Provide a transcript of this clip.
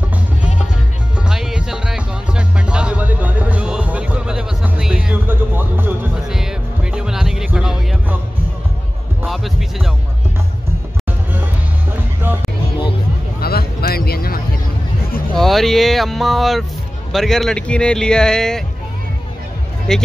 तो भाई ये चल रहा है कॉन्सर्ट फंडा, जो बिल्कुल मुझे पसंद नहीं है। बस ये वीडियो बनाने के लिए खड़ा हो गया मैं, वापस पीछे जाऊंगा। और ये अम्मा और बर्गर लड़की ने लिया है।